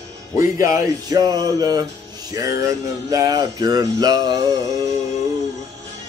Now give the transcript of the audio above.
We got each other, sharing the laughter and love.